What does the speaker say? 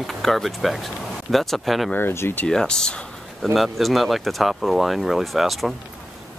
Garbage bags. That's a Panamera GTS. Isn't that like the top of the line, really fast one?